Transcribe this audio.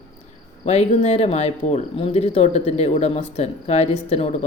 വൈകുന്നേരമായപ്പോൾ മുന്തിരിത്തോട്ടത്തിന്റെ ഉടമസ്ഥൻ കാര്യസ്ഥനോട്.